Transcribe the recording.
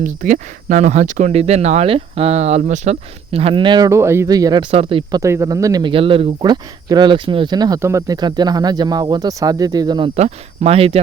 ಜೊತೆಗೆ ನಾನು ಹಂಚ್ಕೊಂಡಿದ್ದೆ. ನಾಳೆ ಆಲ್ಮೋಸ್ಟ್ ಆಲ್ 12/5/2025ರಂದು ನಿಮಗೆಲ್ಲರಿಗೂ ಕೂಡ ಗೃಹಲಕ್ಷ್ಮಿ ಯೋಜನೆ 19ನೇ ಕಂತಿನ ಹಣ ಜಮಾ ಆಗುವಂಥ ಸಾಧ್ಯತೆ ಇದೆ ಅನ್ನುವಂಥ ಮಾಹಿತಿ.